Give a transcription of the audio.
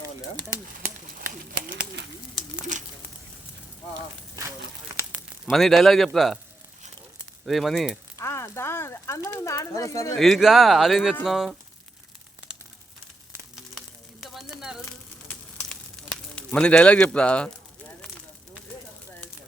Money dialogue చెప్తా రే money. ఇదిగా ఆడేం చేస్తున్నావు? మనీ డైలాగ్ చెప్తా.